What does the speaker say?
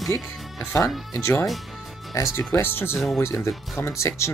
Gig. Have fun, enjoy, ask your questions as always in the comment section.